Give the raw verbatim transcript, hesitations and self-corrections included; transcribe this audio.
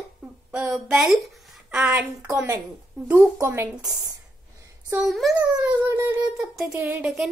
uh, bell and comment, do comments. So.